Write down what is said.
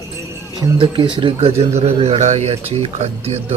हिंदकेसरी गजेंद्र रेडा याचे खाद्य.